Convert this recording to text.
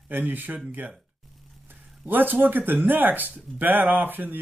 and you shouldn't get it. Let's look at the next bad option.